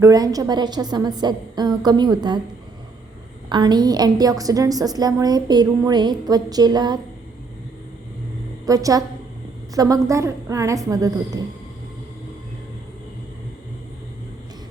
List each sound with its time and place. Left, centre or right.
0.0 s a woman's voice: centre
3.5 s a woman's voice: centre
8.6 s a woman's voice: centre